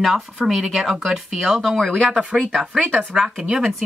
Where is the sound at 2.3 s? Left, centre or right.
Centre.